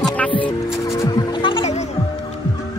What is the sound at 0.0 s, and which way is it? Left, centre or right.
Music, centre.